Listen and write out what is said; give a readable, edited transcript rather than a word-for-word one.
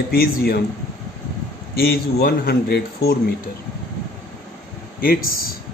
Trapezium is 104 meter. Its